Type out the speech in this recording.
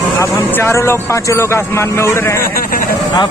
अब हम चारों लोग पांचों लोग आसमान में उड़ रहे हैं। आप।